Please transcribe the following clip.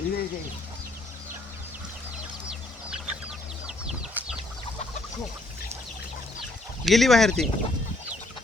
गेली बाहेर ती.